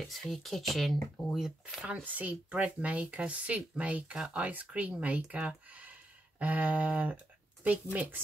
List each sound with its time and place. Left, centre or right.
0.0 s speech: centre
2.1 s speech: right